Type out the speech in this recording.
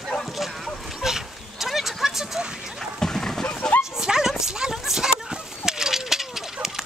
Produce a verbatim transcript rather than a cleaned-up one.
Torhüter, kommst du zu? Slalom, Slalom, Slalom.